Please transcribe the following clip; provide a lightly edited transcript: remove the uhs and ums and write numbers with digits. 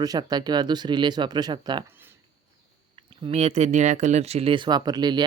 शकता किंवा दुसरी लेस वापरू शकता. मी येथे निळ्या कलरची लेस वापरलेली.